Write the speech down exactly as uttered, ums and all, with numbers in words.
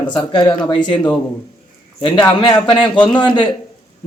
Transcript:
സർക്കാർ തന്ന പൈസയും തോ പോകും. എന്റെ അമ്മയും അപ്പനെയും കൊന്നവന്റെ.